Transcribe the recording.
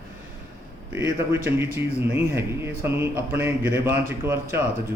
تے ایہہ تاں کوئی چنگی چیز نہیں ہیگی۔ ایہہ سانوں اپنے گریبان چ اک وار جھات۔